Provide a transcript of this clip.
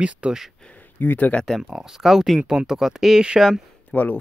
Biztos gyűjtögetem a scouting pontokat, és valószínűleg.